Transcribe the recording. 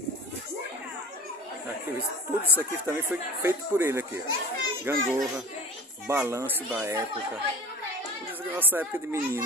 Aqui, tudo isso aqui também foi feito por ele aqui. Gangorra, balanço da época. Tudo isso aqui é nossa época de menino.